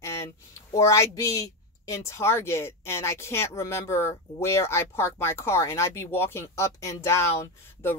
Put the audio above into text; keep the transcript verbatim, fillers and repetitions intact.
And, or I'd be in Target and I can't remember where I parked my car, and I'd be walking up and down the